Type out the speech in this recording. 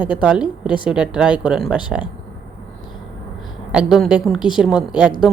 থাকে তাহলে রেসিপিটা ট্রাই করেন বাসায়। একদম দেখুন কিসের মধ্যে একদম।